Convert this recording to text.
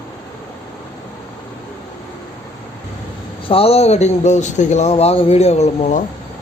சாதா cutting blouse தைக்கலாம். வாங்க வீடியோக்குள்ள போகலாம்.